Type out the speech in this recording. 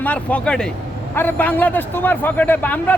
আমার পকেটে। আরে বাংলাদেশ তোমার পকেটে, আমরা।